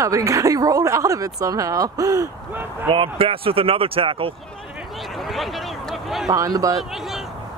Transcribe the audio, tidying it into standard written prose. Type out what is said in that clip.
But he rolled out of it somehow. Juan Best with another tackle. Behind the butt.